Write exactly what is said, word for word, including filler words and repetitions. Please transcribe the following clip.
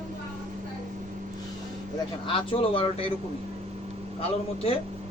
দেখেন আঁচল ওভারঅলটা এরকমই কালোর মধ্যে।